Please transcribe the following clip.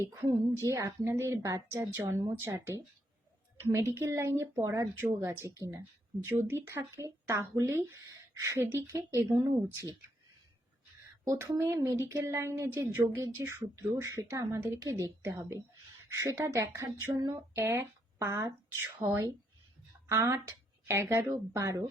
দেখুন যে আপনাদের বাচ্চার জন্ম চার্টে মেডিকেল লাইনে পড়ার যোগ আছে কিনা। যদি থাকে তাহলেই সেদিকে এগোনো উচিত। প্রথমে মেডিকেল লাইনে যে যোগের যে সূত্র সেটা আমাদেরকে দেখতে হবে। সেটা দেখার জন্য 1, 5, 6, 8, 11, 12।